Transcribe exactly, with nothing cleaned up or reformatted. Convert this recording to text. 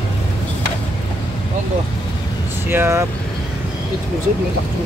Monggo. Siap. Itu belum tak.